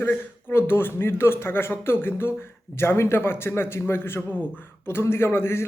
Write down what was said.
কোনো দোষ নির্দোষ থাকা সত্ত্বেও কিন্তু জামিনটা পাচ্ছেন না চিন্ময় কৃষ্ণ প্রভু। প্রথম দিকে আমরা দেখেছিলাম।